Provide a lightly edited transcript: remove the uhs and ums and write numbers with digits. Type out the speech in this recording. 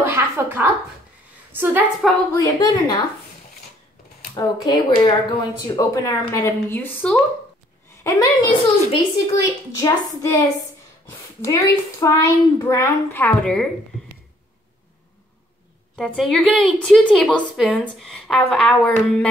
Half a cup. So that's probably about enough. Okay, we are going to open our Metamucil. And Metamucil is basically just this very fine brown powder. That's it. You're gonna need 2 tablespoons of our